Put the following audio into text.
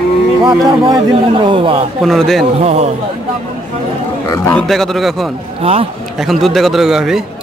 বাচ্চার বয়স দিন 15 হবা। 15 দিন। হ্যাঁ। দুধ দেয় কতটুকু এখন? হ্যাঁ, এখন দুধ দেয় কতটুকু হবে?